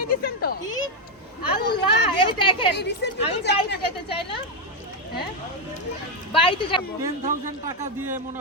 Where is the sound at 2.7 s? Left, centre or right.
Left.